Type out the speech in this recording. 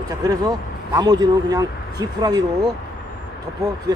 자, 그래서 나머지는 그냥 지푸라기로 덮어 주겠습니다.